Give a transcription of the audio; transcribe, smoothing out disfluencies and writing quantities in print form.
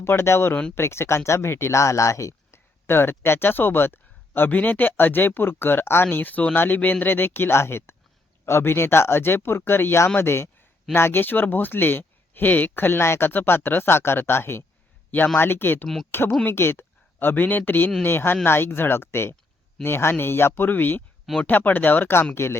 पडद्यावरून प्रेक्षकांच्या भेटीला आला आहे. तर त्याच्यासोबत अभिनेते अजय पुरकर आणि सोनाली बेंद्रे देखील आहेत. अभिनेता अजय पुरकर यामध्ये नागेश्वर भोसले हे खलनायकाचं पात्र साकारत आहे. या मालिकेत मुख्य भूमिकेत अभिनेत्री नेहा नाईक झळकते. नेहाने यापूर्वी मोठ्या पडद्यावर काम केले.